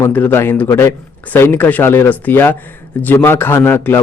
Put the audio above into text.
ಮಂದಿರದ ಹಿಂದುಗಡೆ ಸೈನಿಕ ಶಾಲೆ ರಸ್ತೆಯ ಜಿಮಾಖಾನಾ ಕ್ಲಬ್.